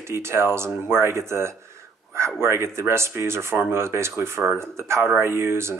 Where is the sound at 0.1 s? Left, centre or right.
Right.